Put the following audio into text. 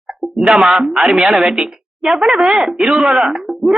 இந்தாமா, அருமையான வேட்டி. எவ்வளவு? 20 ரூபா தான்.